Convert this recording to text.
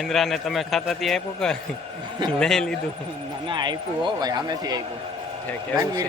ઇન્દ્રાને તમે ખાતાથી આપ્યું કે લઈ લીધું? ના ના, આપ્યું હો ભાઈ, સામેથી આપ્યું. છે કેવું છે?